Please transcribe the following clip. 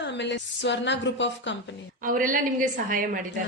ಆಮೇಲೆ ಸ್ವರ್ಣ group of company. ಅವರೆಲ್ಲ ನಿಮ್ಗೆ ಸಹಾಯ ಮಾಡಿದ್ದಾರೆ.